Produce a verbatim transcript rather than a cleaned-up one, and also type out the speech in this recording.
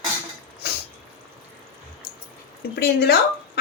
ఇప్పుడు ఇందులో.